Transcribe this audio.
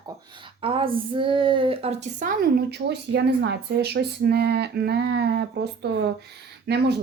А з Артісану, ну чогось, я не знаю, це щось не просто неможливо.